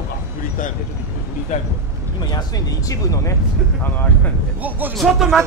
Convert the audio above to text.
フリータイム。フリータイム。今安いんで一部のね、あれなんで。ちょっと待っ。